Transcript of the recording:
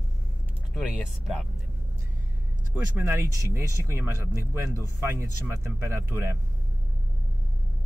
który jest sprawny. Spójrzmy na licznik. Na liczniku nie ma żadnych błędów, fajnie trzyma temperaturę.